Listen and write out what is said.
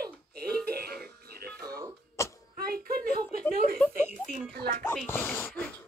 Hey there, beautiful. I couldn't help but notice that you seem to lack basic intelligence.